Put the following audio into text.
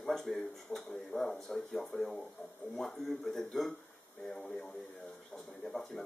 Matchs, mais je pense qu'on est, voilà, on savait qu'il en fallait au moins une, peut-être deux, mais je pense qu'on est bien parti maintenant.